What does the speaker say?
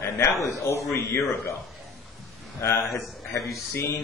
And that was over a year ago. Have you seen